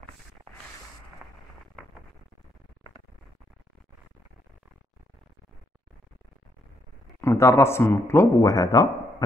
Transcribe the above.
هذا الرسم المطلوب هو هذا.